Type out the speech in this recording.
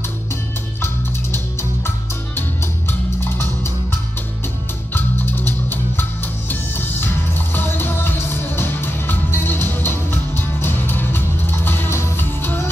(no speech)